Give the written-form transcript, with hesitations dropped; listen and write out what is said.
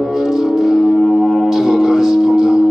Tous vos correspondants.